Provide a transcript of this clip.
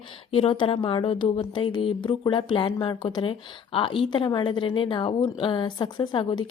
ಇರೋ ಥರ ಮಾಡೋದು ಅಂತ ಇಲ್ಲಿ ಇಬ್ಬರು ಕೂಡ ಪ್ಲ್ಯಾನ್ ಮಾಡ್ಕೋತಾರೆ. ಈ ಥರ ಮಾಡಿದ್ರೇ ನಾವು ಸಕ್ಸಸ್ ಆಗೋದಕ್ಕೆ.